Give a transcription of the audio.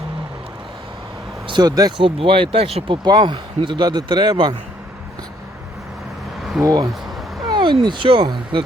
Все, деколи буває так, що попав не туди, де треба. Вот. А нічого.